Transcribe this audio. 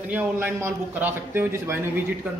नहीं है, ऑनलाइन माल बुक करा सकते हो जिस भाई ने विजिट करना।